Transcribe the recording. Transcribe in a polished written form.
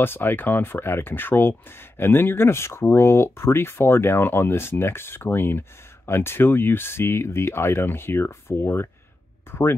Plus icon for add a control. And then you're going to scroll pretty far down on this next screen until you see the item here for print.